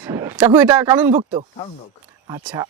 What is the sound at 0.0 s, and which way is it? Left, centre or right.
Speech, centre.